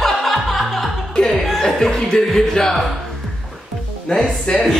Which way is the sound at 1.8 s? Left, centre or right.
Centre.